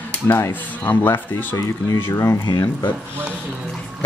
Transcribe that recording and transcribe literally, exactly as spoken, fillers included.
Knife. I'm lefty, so you can use your own hand, but